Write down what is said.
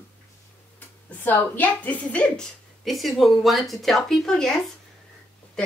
So yeah, this is it. This is what we wanted to tell people, yes?